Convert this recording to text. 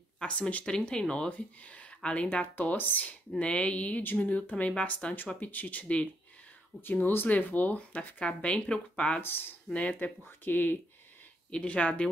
acima de 39, além da tosse, né? E diminuiu também bastante o apetite dele, o que nos levou a ficar bem preocupados, né? Até porque ele já deu